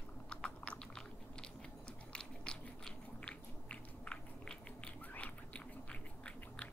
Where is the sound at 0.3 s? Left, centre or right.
Centre.